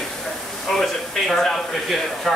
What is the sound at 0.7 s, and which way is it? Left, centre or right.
Speech, centre.